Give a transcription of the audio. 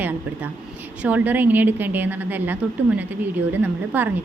അടയാളപ്പെടുത്താം. ഷോൾഡർ എങ്ങനെ എടുക്കേണ്ടതെന്നുള്ളതെല്ലാം തൊട്ട് മുന്നത്തെ വീഡിയോയിൽ നമ്മൾ പറഞ്ഞു.